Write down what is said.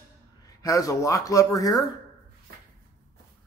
Has a lock lever here.